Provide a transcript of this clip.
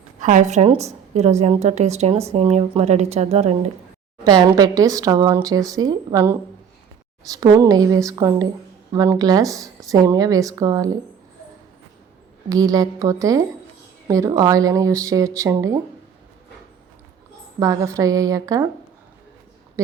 Hi friends, ఈరోజు ఎంతో tasty అయిన సేమియా ఉప్మా రెడీ చేద్దాం రండి. ప్యాన్ పెట్టి స్టవ్ ఆన్ చేసి 1 స్పూన్ నెయ్యి వేసుకోండి. 1 గ్లాస్ సేమియా వేసుకోవాలి. గీ లేకపోతే మీరు ఆయిల్ అయినా యూస్ చేయొచ్చండి. బాగా ఫ్రై అయ్యాక.